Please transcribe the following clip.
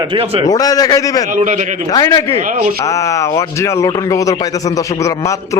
ঠিক আছে। লোটায় দেখাই দিবেন? হ্যাঁ, লোটায় দেখাই দিব। তাই নাকি? হ্যাঁ, অবশ্যই। অরিজিনাল লোটন কবুতর পাইতেছেন দর্শক বন্ধুরা মাত্র।